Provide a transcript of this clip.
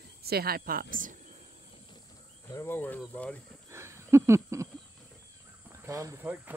Say hi, Pops. Hello, everybody. Time to take